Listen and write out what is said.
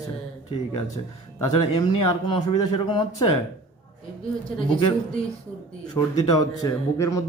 ঠিক আছে। তাছাড়া এমনি আর কোনো অসুবিধা সেরকম হচ্ছে? এমনি হচ্ছে না, সর্দি সর্দি। সর্দিটা হচ্ছে বুকের মধ্যে।